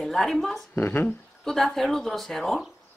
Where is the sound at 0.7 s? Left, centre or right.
Left.